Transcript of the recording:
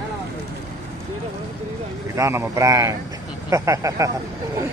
இதுதான் நம்ம பிராண்ட்.